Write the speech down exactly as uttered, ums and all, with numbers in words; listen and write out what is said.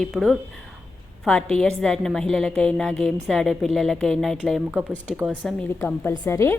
ఇప్పుడు forty years దాటిన మహిళలకైనా, games ఆడే పిల్లలకైనా ఇట్లా ఎముక పుష్టి కోసం ఇది కంపల్సరీ.